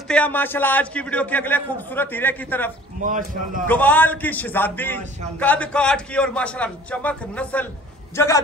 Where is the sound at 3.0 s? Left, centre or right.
Right.